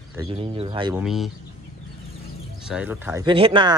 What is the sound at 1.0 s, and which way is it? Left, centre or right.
Speech, centre.